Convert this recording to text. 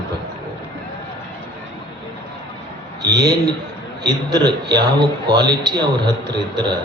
ಏನು ಇದ್ರೆ, ಯಾವ ಕ್ವಾಲಿಟಿ ಅವ್ರ ಹತ್ರ ಇದ್ರೆ.